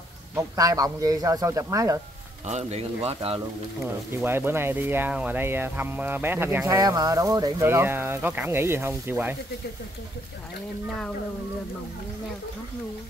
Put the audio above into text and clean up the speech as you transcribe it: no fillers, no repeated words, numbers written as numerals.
Một tay bồng gì sao chụp máy được? Em điện anh quá trời luôn. Chị Huệ bữa nay đi ra ngoài đây thăm bé Thanh Ngân xe mà đâu có điện được đâu. Có cảm nghĩ gì không chị Huệ? Em đau luôn, bồng đau khóc luôn.